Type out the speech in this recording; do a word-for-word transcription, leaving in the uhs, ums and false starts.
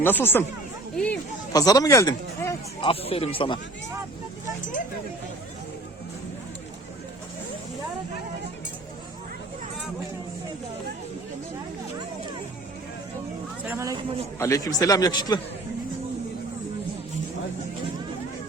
Nasılsın? İyiyim. Pazara mı geldin? Evet. Aferin sana. Selamünaleyküm hocam. Aleykümselam yakışıklı.